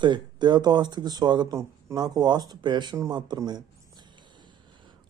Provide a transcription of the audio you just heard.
దేవత వాస్తుకి స్వాగతం. నాకు వాస్తు ప్యాషన్ మాత్రమే.